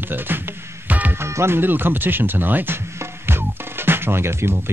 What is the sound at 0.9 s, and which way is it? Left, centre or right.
Music, right.